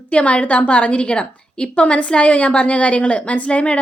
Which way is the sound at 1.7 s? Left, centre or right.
Left.